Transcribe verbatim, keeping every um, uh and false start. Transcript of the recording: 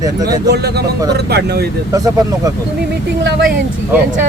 मग बोललं का मग परत भांडणं येते. तसं पण नका करू. तुम्ही मीटिंग लावा यांची. हो. यांच्या.